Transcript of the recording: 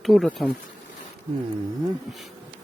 Тура там.